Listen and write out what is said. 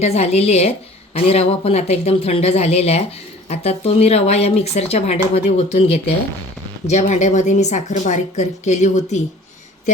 झालेली आहेत आणि रवा पण आता एकदम थंड झालेला आहे. आता तो मी रवा या मिक्सरच्या भांड्यामध्ये ओतून घेते. ज्या भांड्यामध्ये मी साखर बारीक केली होती. त्या.